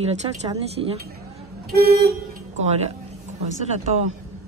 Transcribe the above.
Là chắc chắn đấy chị nhá. Còi đấy, còi rất là to.